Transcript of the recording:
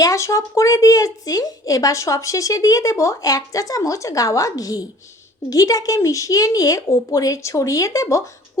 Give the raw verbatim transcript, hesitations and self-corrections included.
Gas off করে দিয়েছি। এবার সবশেষে দিয়ে দেব এক চা চামচ গাওয়া ঘি। ঘিটাকে মিশিয়ে নিয়ে ওপরে ছড়িয়ে দেব।